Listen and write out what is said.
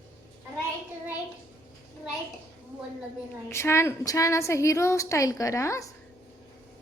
Right, right, right बोललो मी, right. छान छान असं हिरो स्टाईल करा.